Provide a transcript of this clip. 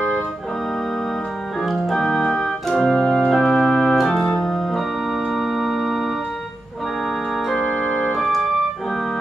(no speech)